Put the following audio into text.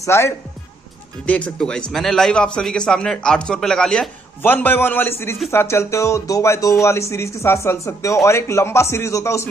Side. देख सकते हो गाइस, मैंने लाइव आप सभी के सामने 800 रुपए लगा लिया। 1x1 वाली सीरीज के साथ चलते हो, 2x2 वाली सीरीज के साथ चल सकते हो, और एक लंबा सीरीज होता है उसमें।